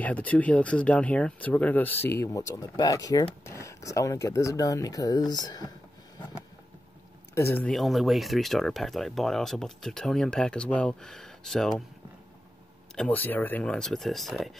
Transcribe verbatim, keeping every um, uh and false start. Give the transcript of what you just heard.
We have the two helixes down here, so we're going to go see what's on the back here, because I want to get this done, because this is the only Wave three starter pack that I bought. I also bought the Turtonium pack as well, so, and we'll see how everything runs with this today.